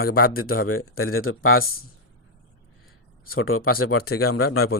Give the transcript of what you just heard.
আমাকে বাদ দিতে হবে। তাহলে যেহেতু 5 ছোটো, 5-এর পর থেকে আমরা 9 পর্যন্ত।